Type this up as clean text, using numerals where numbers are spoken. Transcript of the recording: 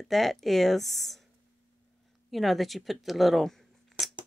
That is, you know, that you put the little